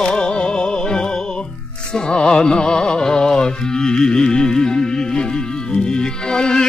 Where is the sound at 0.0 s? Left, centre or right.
Left.